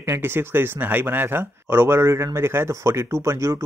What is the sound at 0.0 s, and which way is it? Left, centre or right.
Speech, right.